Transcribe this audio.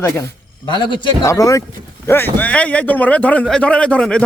দেখেন। ভালো করে চেক। আপনারা এই এই এই দৌড় মারবে, ধরেন, এই ধরেন, এই ধরেন, এই।